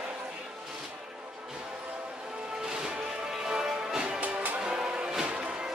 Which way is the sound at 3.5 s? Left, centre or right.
Centre.